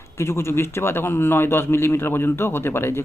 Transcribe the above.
কিছু কিছু বৃষ্টিপাত এখন 9-10 মিলিমিটার পর্যন্ত হতে পারে।